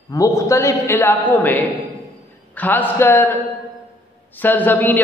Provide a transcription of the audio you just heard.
मुख्तलिफ इलाकों में, खासकर सरज़मीन।